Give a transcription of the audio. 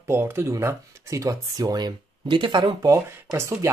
Rapporto, di una situazione. Dovete fare un po' questo viaggio.